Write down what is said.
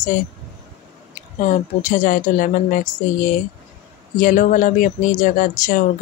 से पूछा जाए तो लेमन मैक्स से ये येलो वाला भी अपनी जगह अच्छा है और।